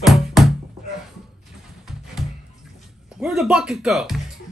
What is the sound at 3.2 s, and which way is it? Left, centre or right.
Speech, centre.